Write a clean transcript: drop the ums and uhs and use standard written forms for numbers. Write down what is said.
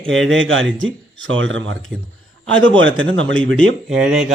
7.25 inch shoulder mark ചെയ്യുന്നു. അതുപോലെ തന്നെ നമ്മൾ ഇവിടെയും 7.25.